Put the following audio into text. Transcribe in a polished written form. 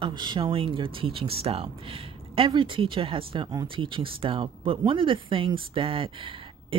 Of showing your teaching style. Every teacher has their own teaching style, but one of the things that